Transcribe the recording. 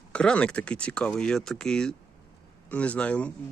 Краник такий цікавий, я такий не знаю.